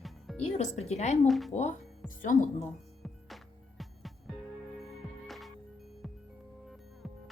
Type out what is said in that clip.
І розподіляємо по всьому дну.